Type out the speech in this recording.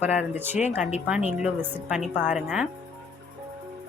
சூப்பராக இருந்துச்சு. கண்டிப்பாக நீங்களும் விசிட் பண்ணி பாருங்கள்.